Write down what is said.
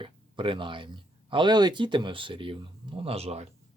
принаймні. Але летітиме все рівно, ну, на жаль.